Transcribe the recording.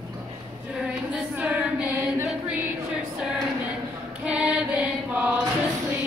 During the sermon, the preacher's sermon, Kevin falls asleep.